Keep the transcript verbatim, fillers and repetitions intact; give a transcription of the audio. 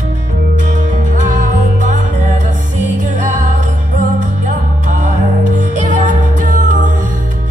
I hope I never figure out who broke your heart. If I do.